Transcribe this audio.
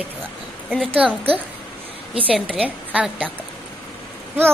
വെക്കുക. എന്നിട്ട് നമുക്ക് ഈ സെൻറ്ററിനെ കറക്റ്റാക്കാം.